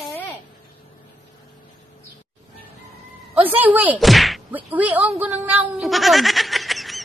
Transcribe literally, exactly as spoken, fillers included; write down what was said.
Unsay we? We, we on ko nang naong nimo ron.